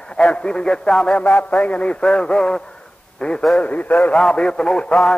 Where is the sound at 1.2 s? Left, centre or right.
Left.